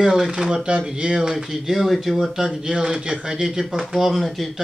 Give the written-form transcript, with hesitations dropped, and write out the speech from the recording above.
Делайте вот так, делайте, делайте вот так, делайте, ходите по комнате.